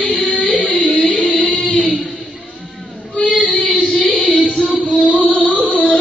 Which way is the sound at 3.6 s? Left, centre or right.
Left.